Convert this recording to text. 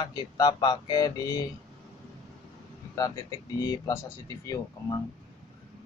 Kita pakai di kita titik di Plaza City View Kemang.